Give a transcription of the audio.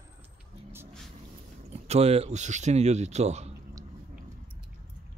To je u suštini, ljudi, to.